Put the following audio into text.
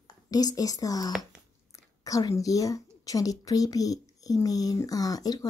This is the current year, 23 P. I mean, it.